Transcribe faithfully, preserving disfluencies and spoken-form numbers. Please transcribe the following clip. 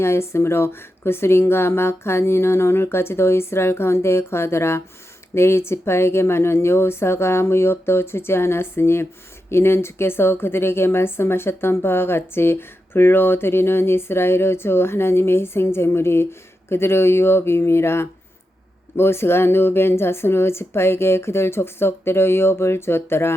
아니하였으므로 그술인과 마아카인은 오늘까지도 이스라엘 가운데 거하더라. 레위 지파에게만은 여호수아가 아무 유업도 주지 않았으니 이는 주께서 그들에게 말씀하셨던 바와 같이 불로 드리는 이스라엘의 주 하나님의 희생제물이 그들의 유업임이라. 모세가 르우벤 자손의 지파에게 그들 족속대로 유업을 주었더라.